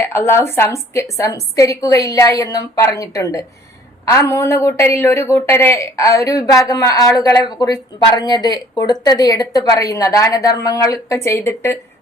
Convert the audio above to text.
അള്ളാഹു സംസ്കരിക്കുകയില്ല എന്നും പറഞ്ഞിട്ടുണ്ട്. ആ മൂന്ന് കൂട്ടരിൽ ഒരു കൂട്ടരെ, ഒരു വിഭാഗം ആളുകളെ കുറിച്ച് പറഞ്ഞത് കൊടുത്തത് എടുത്തു പറയുന്ന ദാനധർമ്മങ്ങളൊക്കെ ചെയ്തിട്ട്.